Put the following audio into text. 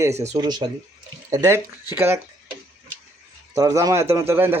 এসে সরু শালি। এ দেখ, শিখা রাখ, তোর জামাই তোমার তো রান্না।